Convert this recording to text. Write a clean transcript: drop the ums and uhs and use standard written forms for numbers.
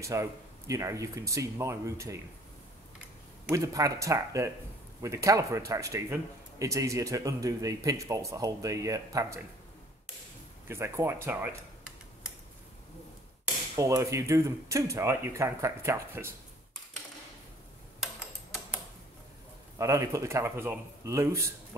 So, you know, you can see my routine. With the pad attached, with the caliper attached even, it's easier to undo the pinch bolts that hold the pads in, because they're quite tight. Although if you do them too tight, you can crack the calipers. I'd only put the calipers on loose.